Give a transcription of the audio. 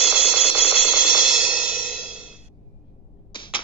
(no speech)